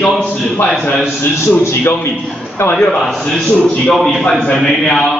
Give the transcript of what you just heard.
公尺换成时速几公里，那么就把时速几公里换成每秒。